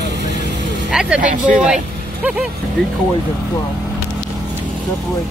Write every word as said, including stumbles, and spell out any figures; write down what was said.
That's a big boy. Decoys in front. Separate.